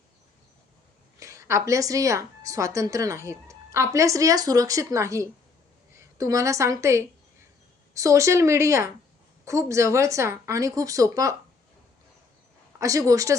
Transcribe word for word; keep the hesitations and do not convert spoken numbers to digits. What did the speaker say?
आपल्या स्त्रिया स्वातंत्र्य नाहीत, आपल्या स्त्रिया सुरक्षित नाही. तुम्हाला सांगते, सोशल मीडिया खूप जवळचा आणि खूप सोपा अशी गोष्ट.